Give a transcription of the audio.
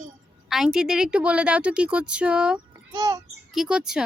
আন্টিদের একটু বলে দাও তো কি করছো? কি করছো?